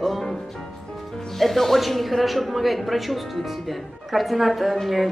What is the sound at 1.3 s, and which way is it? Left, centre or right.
Speech, centre.